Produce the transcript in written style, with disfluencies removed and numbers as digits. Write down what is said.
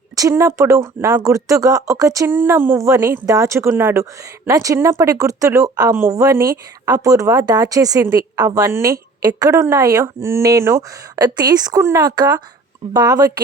చిన్నప్పుడు నా గుర్తుగా ఒక చిన్న మువ్వని దాచుకున్నాడు. నా చిన్నప్పటి గుర్తులు ఆ మువ్వని అపూర్వ దాచేసింది. అవన్నీ ఎక్కడున్నాయో నేను తీసుకున్నాక బావకి.